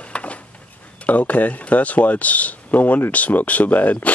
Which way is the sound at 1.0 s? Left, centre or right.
Left.